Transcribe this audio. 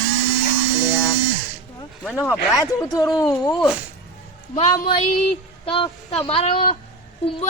અલ્યા, મને સંભળાય થોડું થોડું. મામઈ તો તમારો ઉંમર.